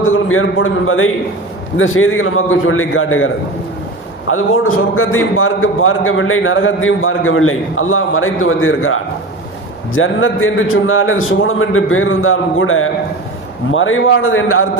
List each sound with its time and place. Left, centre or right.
0.0 s a man's voice: left
4.3 s a man's voice: left